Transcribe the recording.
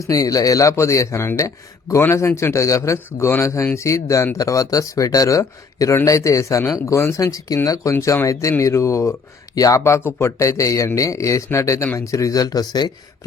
నేను ఇలా ఎలా పొదిగేసానంటే గోనె సంచి ఉంటుంది కదా ఫ్రెండ్స్, గోనె సంచి దాని తర్వాత స్వెటరు, ఈ రెండు అయితే వేసాను. గోనె సంచి కింద కొంచెం అయితే మీరు యాపాకు పొట్టు అయితే వేయండి, వేసినట్టయితే మంచి రిజల్ట్ వస్తాయి.